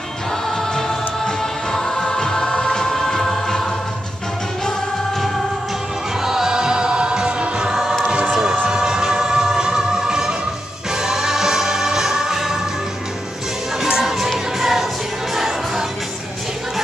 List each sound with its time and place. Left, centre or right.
0.5 s music: centre
6.2 s music: centre
8.0 s choir: right
8.6 s music: centre
13.7 s music: centre